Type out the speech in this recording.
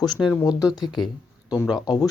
প্রশ্নের মধ্য থেকে তোমরা অবশ্যই।